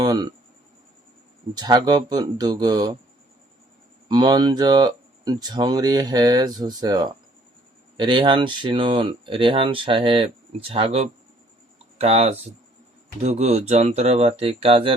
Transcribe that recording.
작업 도구 먼저 정리해 주세요. রেহান 씨는 রেহান সাহেব, 작업 কাজ, 도구 যন্ত্রপাতি, কাজের।